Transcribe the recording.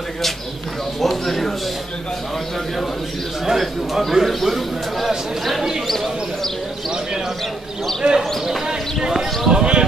Poz veriyoruz. Buyurun, buyurun.